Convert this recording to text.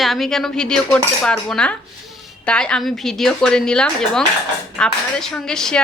আমি কেন ভিডিও করতে পারবো না? তাই আমি ভিডিও করে নিলাম এবং আপনাদের সঙ্গে শেয়ার।